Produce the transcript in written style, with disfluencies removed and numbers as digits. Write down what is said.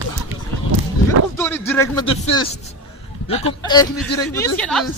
Je komt toch niet direct met de fist? Je komt echt niet direct met de fist.